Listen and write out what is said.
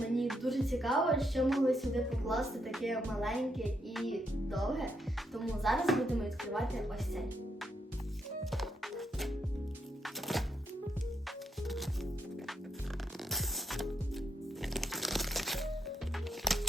Мені дуже цікаво, що могли сюди покласти таке маленьке і довге, тому зараз будемо відкривати ось цей.